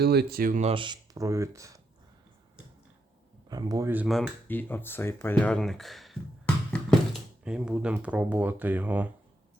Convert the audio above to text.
Вилетів наш провід. Або візьмемо і оцей паяльник. І будемо пробувати його.